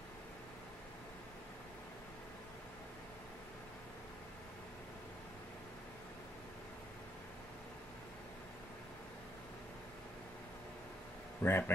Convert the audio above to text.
Ramping.